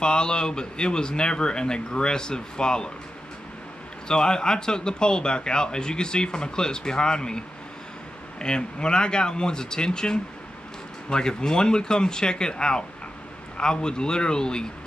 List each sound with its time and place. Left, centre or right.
0.0 s speech: left
4.1 s speech: centre